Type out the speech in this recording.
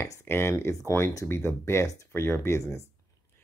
And it's going to be the best for your business.